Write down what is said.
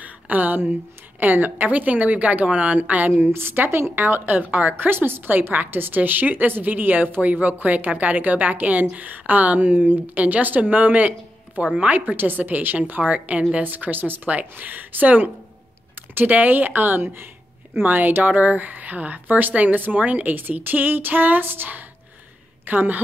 And everything that we've got going on. I'm stepping out of our Christmas play practice to shoot this video for you real quick. I've got to go back in just a moment for my participation part in this Christmas play. So today, my daughter, first thing this morning, ACT test, come